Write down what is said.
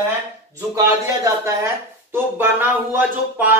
है, झुका दिया जाता है, तो बना हुआ जो